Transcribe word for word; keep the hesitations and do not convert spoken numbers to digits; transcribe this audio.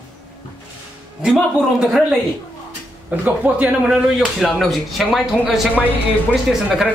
ꯗꯤꯃꯥꯄꯨꯔ ꯔꯣꯝꯗ ꯈꯔ ꯂꯩꯔꯤ ꯑꯗꯨꯒ ꯄꯣꯠꯇꯤ ꯑꯅꯝꯕꯅ ꯂꯣꯏ ꯌꯧꯁꯤꯜꯂꯛꯑꯕꯅꯦ ꯍꯧꯖꯤꯛ ꯁꯦꯛꯃꯥꯏ ꯊꯣꯡ ꯁꯦꯛꯃꯥꯏ ꯄꯨꯂꯤꯁ ꯁ꯭ꯇꯦꯁꯟꯗ ꯈꯔ।